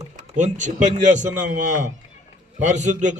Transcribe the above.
ఉంచి పనిచేస్తున్న మా పారిశుద్ధ్య.